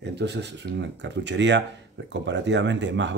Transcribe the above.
Entonces es una cartuchería comparativamente más